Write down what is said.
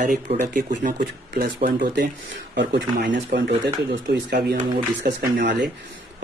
हर एक प्रोडक्ट के कुछ ना कुछ प्लस पॉइंट होते हैं और कुछ माइनस पॉइंट होते हैं। तो दोस्तों इसका भी हम वो डिस्कस करने वाले।